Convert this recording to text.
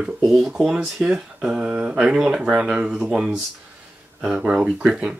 All the corners here. I only want it round over the ones where I'll be gripping.